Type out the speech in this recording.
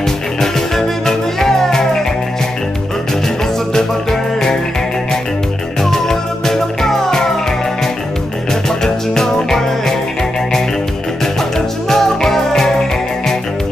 Living on the edge, getting closer day by day. Would have been a fun. You take my tension away. You take my tension away.